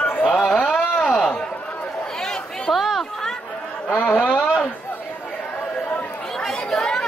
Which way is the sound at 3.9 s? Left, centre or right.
Left.